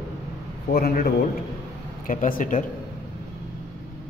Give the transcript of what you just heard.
400 volt capacitor.